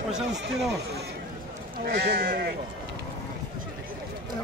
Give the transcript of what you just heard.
واش 60.